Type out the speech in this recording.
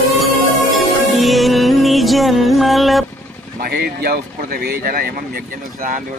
ఎన్ని జన్మల మహేద్యౌ పృథివీ జన ఇమం యజ్ఞం.